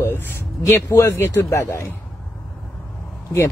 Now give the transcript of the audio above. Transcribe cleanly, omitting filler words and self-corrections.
Gen prèv, gen tout bagay. Gen.